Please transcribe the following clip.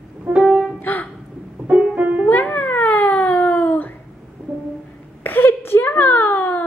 Wow! Good job!